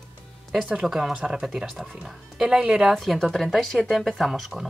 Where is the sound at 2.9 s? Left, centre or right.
Centre.